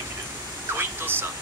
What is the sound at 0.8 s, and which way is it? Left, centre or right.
Speech, right.